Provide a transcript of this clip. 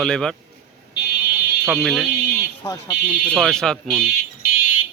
এবার সব মিলে? 6-7 মণ করে। 6-7 মন।